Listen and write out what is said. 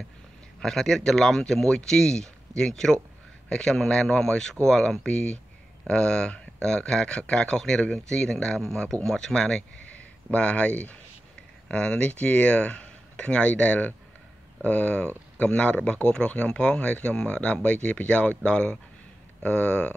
ហើយខ្លះទៀតច្រឡំជាមួយជីយើងជ្រក់ហើយខ្ញុំនឹងណែនាំឲ្យស្គាល់អំពីការខុសគ្នារវាងជីនិងដើមពុកមាត់ឆ្មានេះបាទហើយនេះជាថ្ងៃដែលកំណើតរបស់កូនប្រុសខ្ញុំផងហើយខ្ញុំដើម្បីជាប្រយោជន៍ដល់។